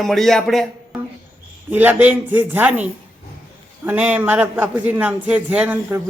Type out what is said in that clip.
મળીએ આપણે. લીલાબેન છે જાની અને મારા બાપુજીનું નામ છે જયાનંદ પ્રભુ.